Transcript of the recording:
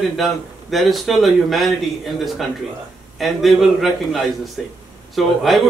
And done, there is still a humanity in this country, and they will recognize this thing. So I would.